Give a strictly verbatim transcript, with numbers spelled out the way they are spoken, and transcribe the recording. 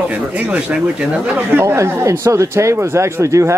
And English language and a little bit. Oh, and, and so the Tewas actually do have.